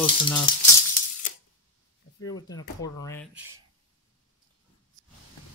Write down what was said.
Close enough. If you're within a quarter inch.